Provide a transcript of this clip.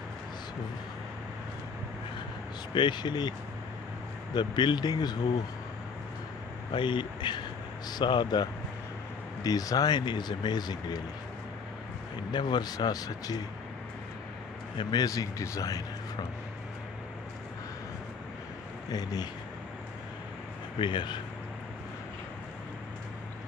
So especially the buildings who I saw, the design is amazing really. I never saw such a amazing design from anywhere.